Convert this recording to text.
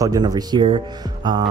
Plugged in over here.